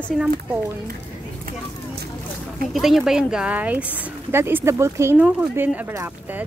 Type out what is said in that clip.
Kasi ng phone. Nakikita nyo ba yun, guys? That is the volcano who been erupted.